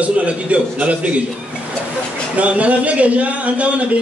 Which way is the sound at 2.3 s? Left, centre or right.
Right.